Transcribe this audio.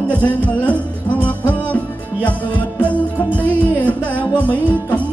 จะเช่นลึกทางทางอยากเกิดเป็นคนดีแต่ว่ามีกรรม